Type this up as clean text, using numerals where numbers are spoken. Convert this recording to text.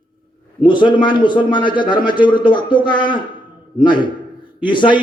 मुसलमान मुसलमानाच्या धर्माच्या विरुद्ध वागतो का? नाही. ईसाई.